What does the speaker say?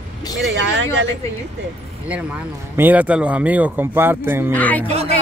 Mire, ya le escribiste. El hermano. Mira, hasta los amigos comparten, mira. Ay, ¿cómo que?